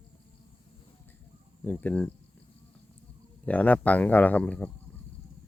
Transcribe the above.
นี่เป็น แถวหน้าปังก็แล้วครับครับ